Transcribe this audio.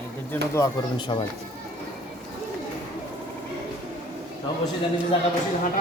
এদের জন্য দোয়া করবেন সবাই। সব বসে জানি যে জায়গা বসে হাঁটা।